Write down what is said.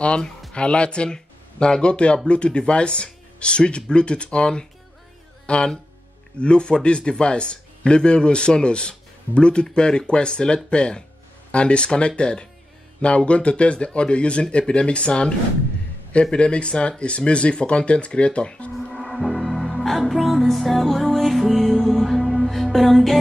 On, highlighting. Now go to your Bluetooth device, switch Bluetooth on, and look for this device, living room Sonos, Bluetooth pair request, select pair, and it's connected. Now we're going to test the audio using Epidemic Sound. Epidemic Sound is music for content creator. I promised I would wait for you, but I'm getting